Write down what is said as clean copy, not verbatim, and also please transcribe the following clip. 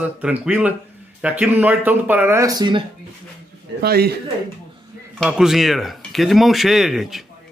Tranquila. E aqui no nortão do Paraná é assim, né? Aí. Ó a cozinheira. Aqui é de mão cheia, gente.